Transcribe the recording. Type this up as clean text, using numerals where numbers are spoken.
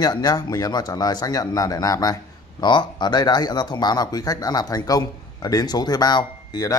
Nhận nhá, mình ấn vào trả lời xác nhận là để nạp này. Đó, ở đây đã hiện ra thông báo là quý khách đã nạp thành công đến số thuê bao. Thì ở đây.